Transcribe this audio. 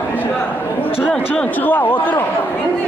Чыгың, чыгың, чыгып ал, отуруң.